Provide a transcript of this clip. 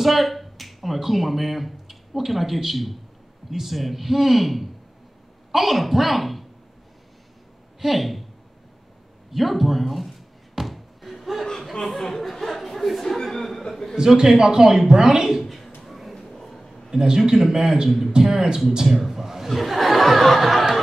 Dessert? I'm like, cool, my man. What can I get you? And he said, I want a brownie. Hey, you're brown. Is it okay if I call you Brownie? And as you can imagine, the parents were terrified.